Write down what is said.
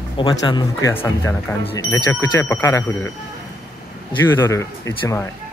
おばちゃんの服屋さんみたいな感じ。めちゃくちゃやっぱカラフル。10ドル1枚。